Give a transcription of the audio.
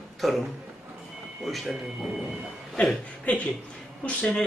Tarım, o işlerle ilgileniyorum. Evet. Peki bu sene